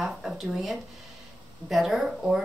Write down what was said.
Of doing it better or